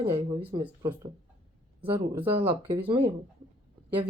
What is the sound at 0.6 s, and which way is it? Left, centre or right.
Speech, centre.